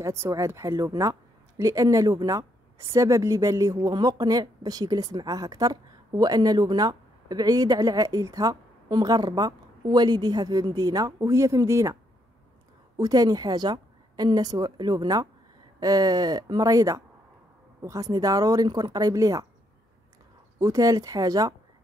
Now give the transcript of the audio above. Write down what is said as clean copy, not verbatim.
رجعت سعاد بحال لبنى، لأن لبنى السبب اللي بان ليه هو مقنع باش يجلس معاها أكثر هو ان لبنى بعيدة على عائلتها ومغربه ووالديها في مدينة وهي في مدينة. وتاني حاجة ان لبنى مريضه وخاصني ضروري نكون قريب ليها. وثالث حاجة.